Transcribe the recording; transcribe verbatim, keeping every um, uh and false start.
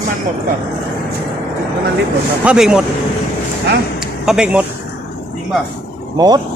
น้ำมันหมดป่ะ น้ำมันลิตรหมดครับ ผ้าเบรกหมด ฮะ ผ้าเบรกหมด จริงป่ะ หมด